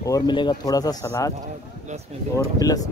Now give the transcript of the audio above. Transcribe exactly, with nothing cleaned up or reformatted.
और मिलेगा थोड़ा सा सलाद और प्लस।